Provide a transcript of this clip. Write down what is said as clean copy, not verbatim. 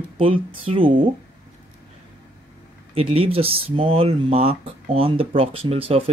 Pull through, it leaves a small mark on the proximal surface.